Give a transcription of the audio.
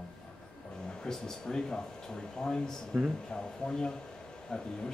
Over my Christmas break off of Torrey Pines in California at the ocean.